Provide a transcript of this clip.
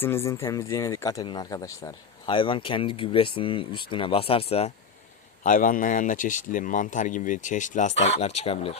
Gübresinizin temizliğine dikkat edin arkadaşlar. Hayvan kendi gübresinin üstüne basarsa hayvanın ayağında çeşitli mantar gibi çeşitli hastalıklar çıkabilir.